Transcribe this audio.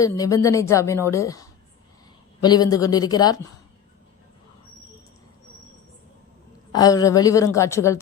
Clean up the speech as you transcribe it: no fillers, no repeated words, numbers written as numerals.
நிபந்தனை ஜாமீனோடு வெளிவந்து கொண்டிருக்கிறார். அவர் வெளிவரும் காட்சிகள்.